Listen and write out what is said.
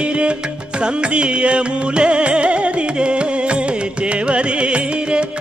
సందియములేదిదే చేవదీరే.